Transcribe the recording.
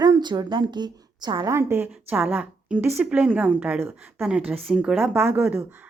చూడడానికి చాలా అంటే చాలా ఇండిసిప్లిన్గా ఉంటాడు. తన డ్రెస్సింగ్ కూడా బాగోదు.